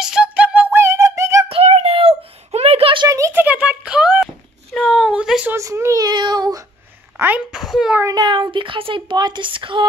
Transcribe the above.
Took them away in a bigger car now. Oh my gosh, I need to get that car. No, this was new. I'm poor now because I bought this car.